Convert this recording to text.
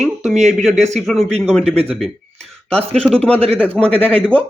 তুমি এই video description ও pin কমেন্টে পেয়ে যাবে। তো আজকে শুধু তোমাকে দেখাই দিব।